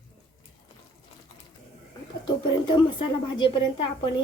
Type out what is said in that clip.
आता तोपर्यंत मसाला भाजेपर्यंत आपण.